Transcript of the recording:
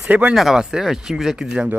세 번이나 가봤어요. 신구색 기도장도.